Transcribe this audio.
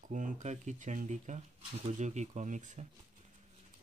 कोंका की चंडिका गोजो की कॉमिक्स है।